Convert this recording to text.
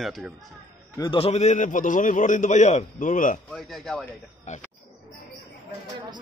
হ্যাঁ, ঠিক আছে। কিন্তু দশমী দিন, দশমীর পরের দিন তো ভাই আর দুপুরবেলা।